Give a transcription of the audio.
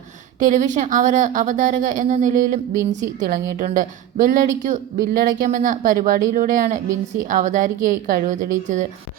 Television അവതാരക എന്ന നിലയിലും ബിൻസി തിളങ്ങിയിട്ടുണ്ട്. ബെല്ലടിക്കൂ ബില്ലടയ്ക്കാമെന്ന പരിപാടിയിലൂടെയാണ് ബിൻസി അവതാരകയായി കഴിവ് തെളിയിച്ചത്.